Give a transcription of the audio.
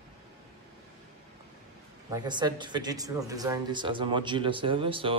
Like I said, Fujitsu have designed this as a modular server, so